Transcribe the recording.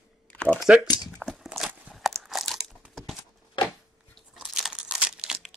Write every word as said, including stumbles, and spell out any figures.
Box six.